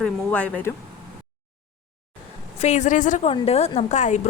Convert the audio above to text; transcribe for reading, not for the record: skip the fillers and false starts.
Remove ആയി വരും. Face razor കൊണ്ട് നമുക്ക് ഐബ്രോ